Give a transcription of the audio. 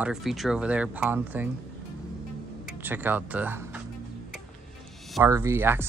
Water feature over there, pond thing. Check out the RV access.